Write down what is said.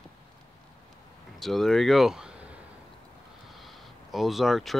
So there you go. Ozark.